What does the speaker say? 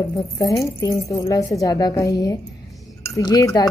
लगभग का है, 3 तोला से ज़्यादा का ही है। तो ये दादी।